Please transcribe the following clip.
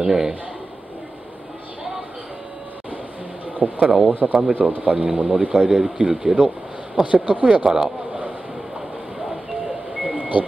ね。こっから大阪メトロとかにも乗り換えできるけど、まあ、せっかくやから、こっ